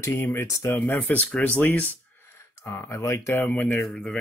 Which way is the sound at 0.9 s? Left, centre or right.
Left.